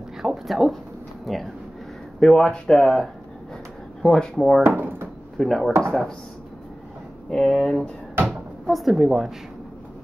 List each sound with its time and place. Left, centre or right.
0.2 s speech: centre
4.6 s drawer open or close: right
5.4 s a woman's voice: centre
5.7 s speech: right
7.2 s a woman's voice: centre